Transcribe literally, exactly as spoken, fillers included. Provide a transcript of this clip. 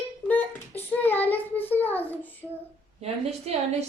Şuraya yerleşmesi lazım şu. Yerleşti yerleşti.